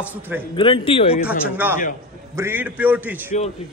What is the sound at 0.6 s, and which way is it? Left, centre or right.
Speech, left.